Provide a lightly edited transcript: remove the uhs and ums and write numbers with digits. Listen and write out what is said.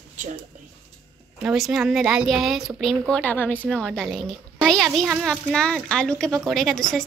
चलो भाई, अब इसमें हमने डाल दिया है सुप्रीम कोर्ट। अब हम इसमें और डालेंगे। भाई अभी हम अपना आलू के पकौड़े का दूसरा।